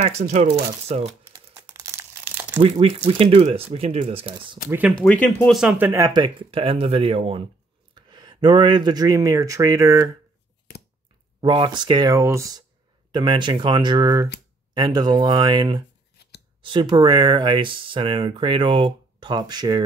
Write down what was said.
Packs in total left, so we can do this. We can do this, guys. We can pull something epic to end the video on. Nori the Dreamere Trader, Rock Scales, Dimension Conjurer, End of the Line, Super Rare Ice Sentinel Cradle, Top Share.